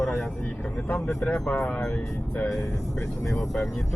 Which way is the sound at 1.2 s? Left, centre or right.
Centre.